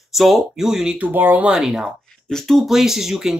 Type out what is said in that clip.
So you need to borrow money now. There's two places you can